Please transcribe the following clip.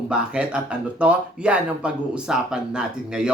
Bakit at ano to? Yan ang pag-uusapan natin ngayon.